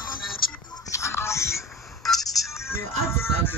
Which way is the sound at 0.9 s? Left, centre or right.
Left.